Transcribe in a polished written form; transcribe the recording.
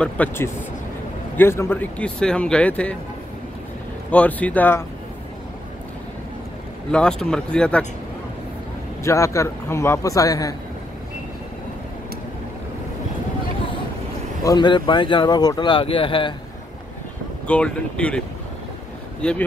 25 gate number 21 से हम गए थे और सीधा लास्ट मरकज़िया तक जाकर हम वापस आए हैं। और मेरे बाएं जानिब होटल आ गया है गोल्डन ट्यूलिप, ये भी।